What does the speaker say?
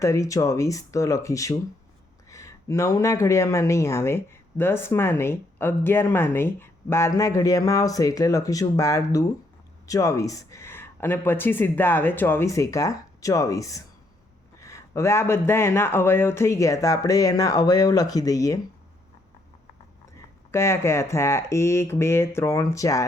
તરી 24, તો લખીશું. 9ના ઘડિયામાં નહીં આવે, 10માં નહીં, 11માં નહીં, 12ના ઘડિયામાં આવશે, એટલે લખીશું 12 દુ 24 અને પછી સીધા આવે 24 એકા 24. હવે આ બધા એના અવયવ થઈ ગયા, તો આપણે એના અવયવ લખી દઈએ. કયા કયા થયા? 1, 2, 3, 4.